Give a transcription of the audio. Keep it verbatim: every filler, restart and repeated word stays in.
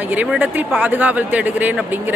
இறைவனிடத்தில் பாதுகாவல் தேடுகிறேன் அப்படிங்கிற.